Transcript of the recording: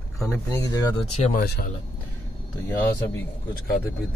खाने पीने की जगह तो अच्छी है माशाल्लाह। तो यहाँ से भी कुछ खाते पीते।